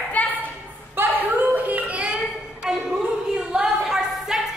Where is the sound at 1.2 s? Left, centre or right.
Right.